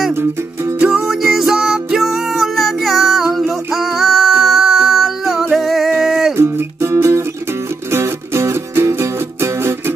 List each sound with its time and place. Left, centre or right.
0.8 s music: centre
6.3 s music: right